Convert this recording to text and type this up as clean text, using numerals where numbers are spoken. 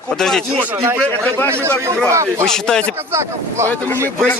Подождите. Вы считаете... Поэтому мы